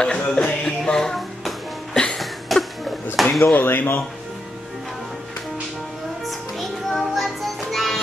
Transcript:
Was a lame-o. Was Bingo a lame-o? No. Bingo was his name.